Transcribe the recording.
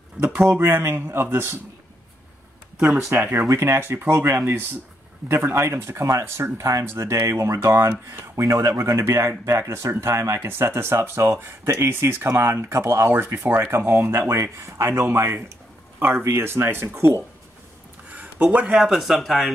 The programming of this thermostat here, we can actually program these different items to come on at certain times of the day when we're gone. We know that we're going to be back at a certain time. I can set this up so the ACs come on a couple hours before I come home. That way I know my RV is nice and cool. But what happens sometimes